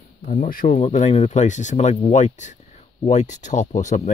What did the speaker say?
I'm not sure what the name of the place is, something like White Top or something.